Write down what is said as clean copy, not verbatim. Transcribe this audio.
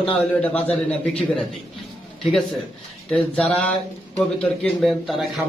না হলে এটা বাজারে না বিক্রি করে দিই, ঠিক আছে। তো যারা কবুতর কিনবেন তারা।